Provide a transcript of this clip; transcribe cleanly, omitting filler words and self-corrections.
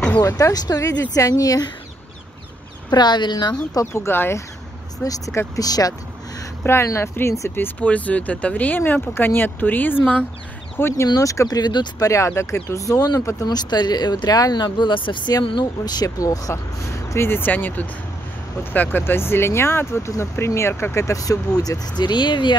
Вот, так что, видите, они правильно, попугаи. Слышите, как пищат. Правильно, в принципе, используют это время, пока нет туризма. Хоть немножко приведут в порядок эту зону, потому что вот реально было совсем, ну, вообще плохо. Вот видите, они тут вот так это зеленят. Вот тут, например, как это все будет. Деревья.